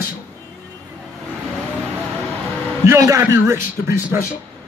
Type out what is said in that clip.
You don't got to be rich to be special.